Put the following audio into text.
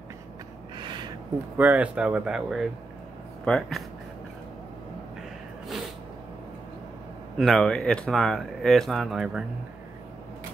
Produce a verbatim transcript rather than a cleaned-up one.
Where I stop with that word? But no, it's not. It's not an wyvern.